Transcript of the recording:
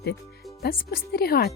Та спостерігати.